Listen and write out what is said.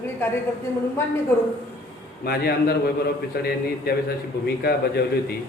सगळे कार्यकर्ते म्हणून मान्य करू. माजी आमदार वैभवराव पिचड यांनी त्यावेळेस अशी भूमिका बजावली होती.